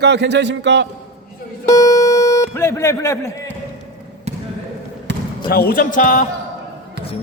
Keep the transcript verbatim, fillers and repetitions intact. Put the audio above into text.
괜찮으십니까? 플레이 플레이 플레이 플레이. 자, 오 점 차.